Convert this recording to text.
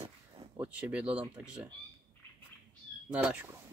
Od siebie dodam, także na razie.